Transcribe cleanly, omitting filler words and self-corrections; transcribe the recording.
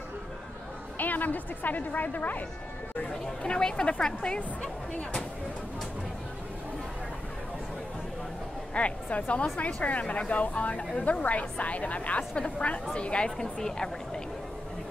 And I'm just excited to ride the ride. Can I wait for the front, please? Yeah, hang on. All right, so it's almost my turn. I'm gonna go on the right side, and I've asked for the front so you guys can see everything.